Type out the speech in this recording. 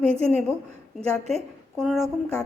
ভেজে নেব যাতে কোনো রকম।